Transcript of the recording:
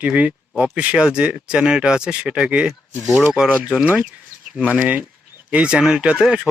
TV official যে চ্যানেলটা আছে সেটাকে বড় করার জন্যই মানে এই চ্যানেলটাতে।